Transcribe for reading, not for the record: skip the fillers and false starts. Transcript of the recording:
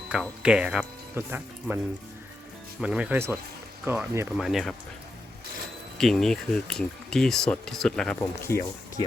เก่าแก่ครับต้นตะมันไม่ค่อยสดก็เนี่ยประมาณเนี้ยครับ กิ่งนี้คือกิ่งที่สดที่สุดแล้วครับผมเขียวเขียว